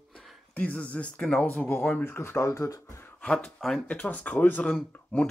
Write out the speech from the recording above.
Dieses ist genauso geräumig gestaltet, hat einen etwas größeren